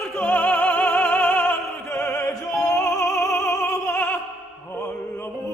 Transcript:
Cor che giova.